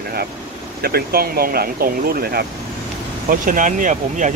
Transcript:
นะครับ จะเป็นกล้องมองหลังตรงรุ่นเลยครับ เพราะฉะนั้นเนี่ยผมอยาก